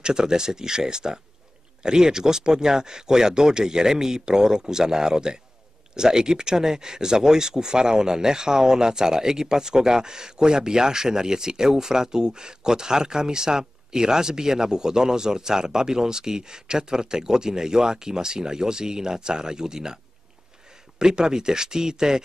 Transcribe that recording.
46. Riječ Gospodnja koja dođe Jeremiji proroku za narode. Za Egipćane, za vojsku faraona Nehaona, cara Egipatskoga, koja bijaše na rijeci Eufratu, kod Harkamisa, i razbije Nabuhodonozor, car Babilonski, četvrte godine Joakima, sina Jozijina, cara Judina. Pripravite štite.